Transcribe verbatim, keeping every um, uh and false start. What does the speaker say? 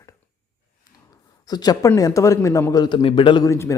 So చెప్పండి, ఎంతవరకు మీరు నమ్మగలుగుతారు? మీ బిడ్డల గురించి మీరు?